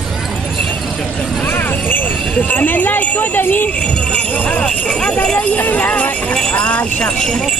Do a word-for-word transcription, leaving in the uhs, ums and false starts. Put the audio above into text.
Amène-la avec toi, Denis. Ah ben là, il est là. Ah, il cherchait.